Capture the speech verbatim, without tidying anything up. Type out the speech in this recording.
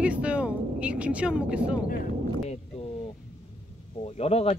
모르겠어요. 이 김치만 먹겠어. 또 뭐 여러 가지.